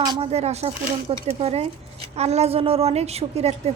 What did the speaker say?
আমাদের আশা পূরণ করতে পারে, আল্লাহ যেন ওর অনেক সুখী রাখতে।